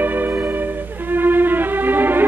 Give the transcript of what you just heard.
(no speech)